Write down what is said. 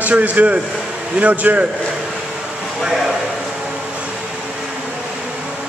Sure he's good. You know Jared.